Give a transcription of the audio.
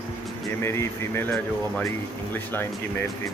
ये मेरी फ़ीमेल है जो हमारी इंग्लिश लाइन की मेल फीमेल।